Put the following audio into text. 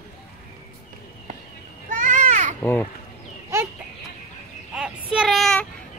Па! Это серая.